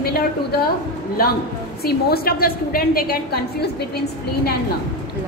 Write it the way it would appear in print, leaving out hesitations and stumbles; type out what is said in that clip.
Similar to the lung. See, most of the students, they get confused between spleen and lung.